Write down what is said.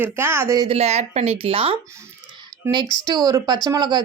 இருக்கேன், அதை இதில் ஆட் பண்ணிக்கலாம். நெக்ஸ்ட்டு ஒரு பச்சை மிளகாய்.